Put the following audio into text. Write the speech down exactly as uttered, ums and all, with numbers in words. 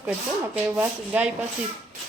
કરતો ને કે વાસ ગાય પાછી.